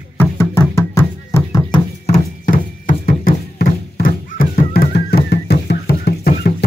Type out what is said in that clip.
(no speech)